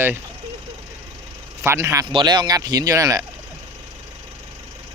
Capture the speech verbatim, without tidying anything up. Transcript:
ย ฟันหักหมดแล้วงัดหินอยู่นั่นแหละ